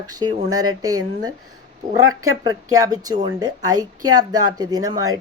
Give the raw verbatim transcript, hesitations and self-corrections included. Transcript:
ഉണരട്ടെ എന്ന് ഉറക്കെ പ്രഖ്യാപിച്ചുകൊണ്ട് ഐക്യദാർഢ്യ ദിനമായിട്ട്.